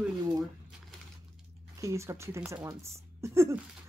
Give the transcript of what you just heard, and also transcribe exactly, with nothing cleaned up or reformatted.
Anymore. Can you scrub two things at once?